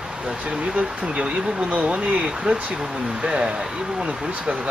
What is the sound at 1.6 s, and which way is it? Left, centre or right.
Speech, right.